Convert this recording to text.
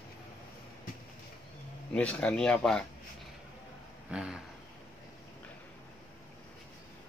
Ini Scania, Pak. Nah.